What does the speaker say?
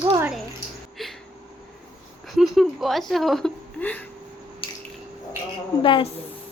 ঘরে। বসো, ব্যাস।